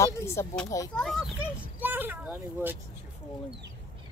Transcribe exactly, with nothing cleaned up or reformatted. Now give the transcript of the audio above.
Lucky sa buhay ko. It only works if you're falling.